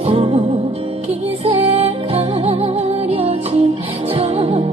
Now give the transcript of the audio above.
옷깃에 가려진 저.